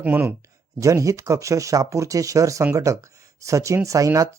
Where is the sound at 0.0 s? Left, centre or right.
Right.